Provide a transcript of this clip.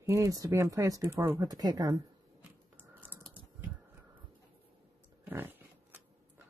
He needs to be in place before we put the cake on. All right.